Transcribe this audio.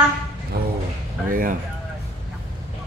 Ồ, đây.